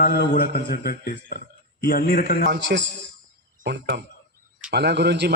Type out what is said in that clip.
కూడా కన్సంట్రేట్ చేస్తారు. ఈ అన్ని రకంగా కాన్షియస్ ఉంటాం మన గురించి.